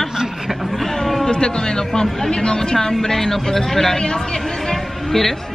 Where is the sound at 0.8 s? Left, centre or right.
Centre.